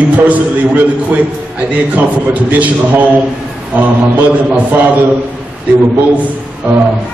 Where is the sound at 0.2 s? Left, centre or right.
Right.